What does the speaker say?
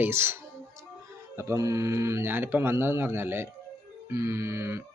Please. അപ്പം ഞാനിപ്പം വന്നതെന്ന് പറഞ്ഞാൽ.